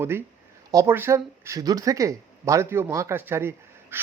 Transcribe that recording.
Modi. Operation সিঁদুর থেকে ভারতীয় মহাকাশচারী।